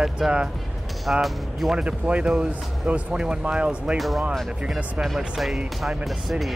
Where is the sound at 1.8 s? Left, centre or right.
Right.